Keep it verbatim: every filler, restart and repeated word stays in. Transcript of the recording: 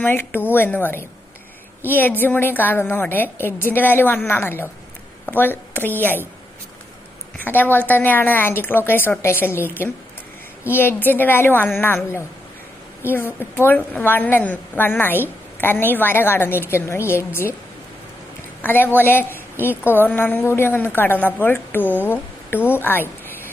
നമ്മൾ ടു എന്ന് പറയും. ഈ എഡ്ജും കൂടി കാണുന്നതോടെ എഡ്ജിന്റെ വാല്യൂ വൺ ആണല്ലോ, അപ്പോൾ ത്രീ ആയി. അതേപോലെ തന്നെയാണ് anti clock vice റൊട്ടേഷനിലേക്കും ഈ എഡ്ജിന്റെ വാല്യൂ വൺ ആണല്ലോ, ഈ ഇപ്പോൾ വൺ വണ്ണായി, കാരണം ഈ വര കടന്നിരിക്കുന്നു ഈ എഡ്ജ്. അതേപോലെ ഈ കോർണറും കൂടി ഒന്ന് കടന്നപ്പോൾ ടു ടു ആയി.